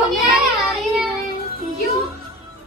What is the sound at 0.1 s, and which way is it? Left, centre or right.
Child singing, centre.